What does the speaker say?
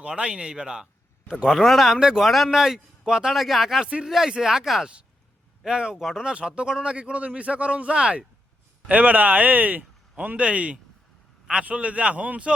গড়াই নেই বেড়া। তা ঘটনাটা আমনে গড়ার নাই, কথাটা কি আকাশ চিরে আইছে? আকাশ এ ঘটনা সত্য ঘটনা কি কোনোদিন মিশা করন যায়? এ বেড়া, এই হন দেহি, আসলে যা হনছ।